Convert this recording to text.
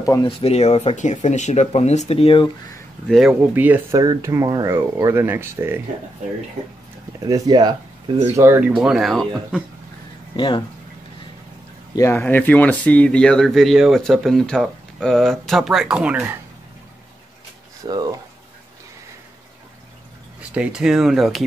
On this video, if I can't finish it up on this video, there will be a third tomorrow or the next day. A third? Yeah, because there's already one out. Yeah. Yeah, and if you want to see the other video, it's up in the top right corner. So stay tuned. I'll keep